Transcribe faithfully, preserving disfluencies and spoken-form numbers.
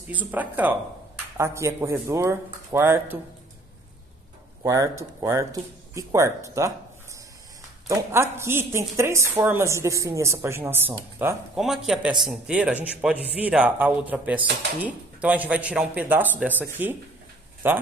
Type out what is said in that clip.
Piso pra cá, ó. Aqui é corredor, quarto, quarto, quarto e quarto, tá? Então, aqui tem três formas de definir essa paginação, tá? Como aqui é a peça inteira, a gente pode virar a outra peça aqui. Então, a gente vai tirar um pedaço dessa aqui, tá?